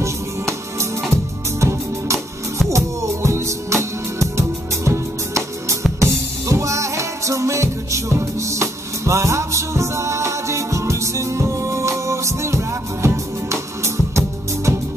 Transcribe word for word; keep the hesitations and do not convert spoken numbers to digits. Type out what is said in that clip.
Me. Woe is me. Though I had to make a choice, my options are decreasing mostly rapidly.